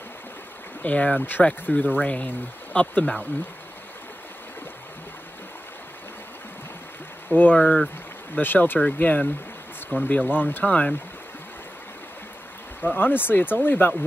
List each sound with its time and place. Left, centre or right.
0.8 s speech: left
7.2 s speech: left
7.5 s speech: centre
8.4 s speech: left
12.8 s speech: left